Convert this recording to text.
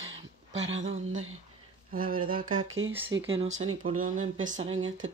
¿Para dónde? La verdad que aquí sí que no sé ni por dónde empezar en este.